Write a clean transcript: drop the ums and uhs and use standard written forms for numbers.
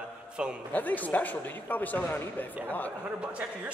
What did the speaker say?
foam. That thing's special, dude. You could probably sell that on eBay for a lot. $100 after your